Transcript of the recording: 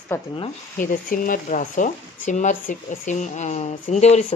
பார்த்திங்கன்னா இது shimmer brasso, shimmer Sindhori.